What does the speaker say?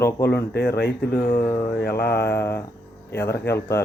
రూపాయలు ఉంటే రైతులు ఎలా ఎదరికెళ్తారు?